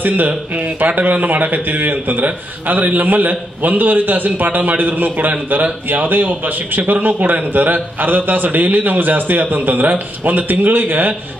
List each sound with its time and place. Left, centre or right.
0.0 s a man's voice: right